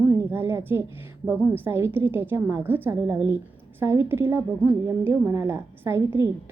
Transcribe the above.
निघाल्याचे बघून सावित्री त्याच्या मागं चालू लागली. सावित्रीला बघून यमदेव म्हणाला, सावित्री.